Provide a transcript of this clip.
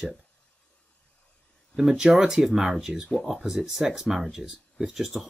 The majority of marriages were opposite-sex marriages, with just a